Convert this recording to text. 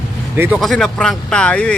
Dito kasi na-prank tayo eh.